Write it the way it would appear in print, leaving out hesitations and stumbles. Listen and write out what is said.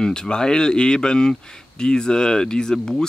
Weil eben diese